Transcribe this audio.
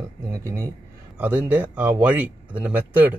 നിങ്ങൾക്കിനി അതിന്റെ ആ വഴി, അതിന്റെ മെത്തേഡ്.